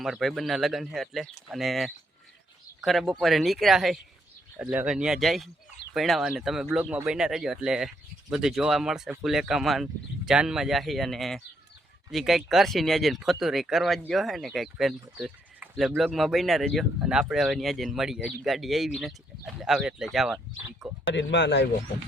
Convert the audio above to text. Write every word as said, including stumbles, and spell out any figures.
અમારા ભાઈબંધના લગ્ન છે એટલે, અને ખરા બપોરે નીકળ્યા છે એટલે હવે ત્યાં જાય પૈણાવાને. તમે બ્લોગમાં બન્યા રહેજો એટલે બધું જોવા મળશે. ફુલેકામાં જાનમાં જાહી અને હજી કંઈક કરશે ત્યાં જઈને ફતુર કરવા જ ગયો હે ને કંઈક પેન ફતુર, એટલે બ્લોગમાં બન્યા રહેજો. અને આપણે હવે ત્યાં જઈને મળીએ. હજી ગાડી આવી નથી એટલે આવે એટલે જવાનું. ઈકો માન આવ્યો.